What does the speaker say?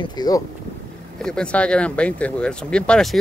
22. Yo pensaba que eran 20, porque son bien parecidos.